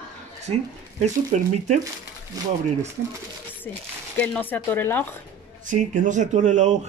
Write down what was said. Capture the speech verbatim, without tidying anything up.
¿Sí? Eso permite, voy a abrir esto. Sí, que no se atore la hoja. Sí, que no se atore la hoja.